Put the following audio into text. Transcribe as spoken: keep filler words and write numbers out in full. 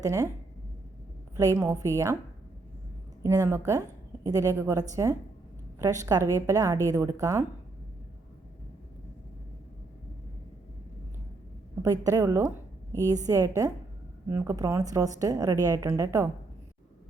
Flame off ചെയ്യാം. ഇനി നമുക്ക് ഇതിലേക്ക് കുറച്ച് ഫ്രഷ് കറിവേപ്പില ആഡ് ചെയ്ത് കൊടുക്കാം. അപ്പോൾ ഇത്രയേ ഉള്ളൂ. ഈസി ആയിട്ട് നമുക്ക് prawns roast ready ആയിട്ടുണ്ട് കേട്ടോ.